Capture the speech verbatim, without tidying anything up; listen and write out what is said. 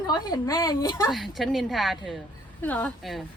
เขาเห็นแม่อย่างเงี้ย ฉันนินทาเธอ เหรอ เออ